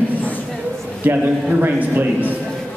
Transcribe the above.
Gather your rings, please.